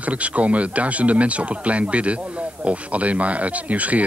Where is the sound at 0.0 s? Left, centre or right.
Right.